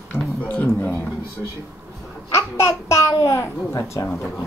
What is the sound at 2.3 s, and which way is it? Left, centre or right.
Speech, left.